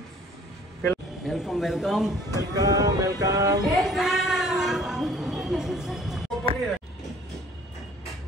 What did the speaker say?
Welcome, welcome. Welcome, welcome.